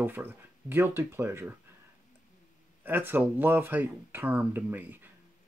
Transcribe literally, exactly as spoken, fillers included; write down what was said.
Further. Guilty pleasure. That's a love-hate term to me.